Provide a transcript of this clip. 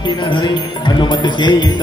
धरी हनुमत के.